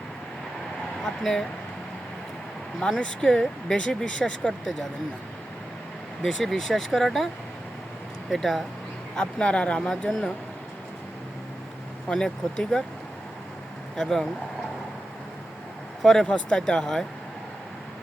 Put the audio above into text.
আপনি মানুষকে বেশি বিশ্বাস করতে যাবেন না। বেশি বিশ্বাস করাটা এটা আপনার আর আমার জন্য অনেক ক্ষতিকর এবং পরে পস্তাইতে হয়।